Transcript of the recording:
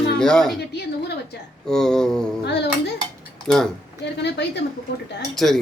இல்லையா? வடிகட்டி அந்த ஊற வச்சேன். ஓ. அதில் வந்து ஏற்கனவே பைத்தம்பருப்பு போட்டுட்டேன். சரி.